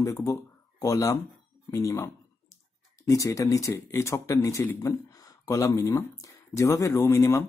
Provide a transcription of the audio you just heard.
বের করবো column minimum. নিচে, এটা নিচে, এই ছকটার নিচে লিখবেন কলাম মিনিমাম। যেভাবে রো মিনিমাম।